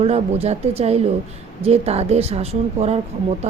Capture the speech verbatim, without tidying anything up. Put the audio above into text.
বোঝাতে চাইল যে তাদের শাসন করার ক্ষমতা।